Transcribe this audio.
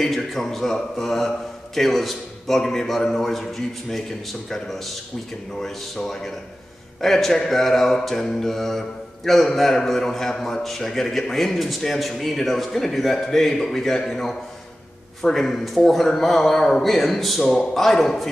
Major comes up. Kayla's bugging me about a noise her Jeep's making, some kind of a squeaking noise, so I gotta check that out. And other than that, I really don't have much. I gotta get my engine stands from Enid. I was gonna do that today, but we got, you know, friggin' 400 mile an hour wind, so I don't feel